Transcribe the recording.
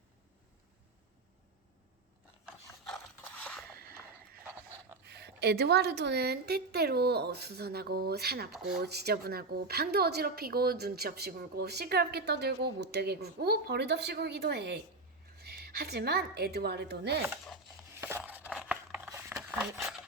에드와르도는 때때로 어수선하고 사납고 지저분하고 방도 어지럽히고 눈치 없이 굴고 시끄럽게 떠들고 못되게 굴고 버릇없이 굴기도 해. 하지만 에드와르도는